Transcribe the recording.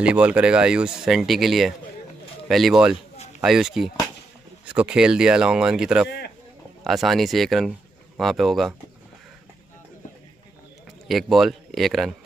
पहली बॉल करेगा आयुष सेंटी के लिए। पहली बॉल आयुष की, इसको खेल दिया लॉन्ग ऑन की तरफ, आसानी से एक रन वहाँ पे होगा। एक बॉल एक रन।